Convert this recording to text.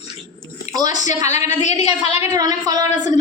ও আসছে ফালাকাটা থেকে। এদিকে ফালাকাটার অনেক ফলোয়ার আছে।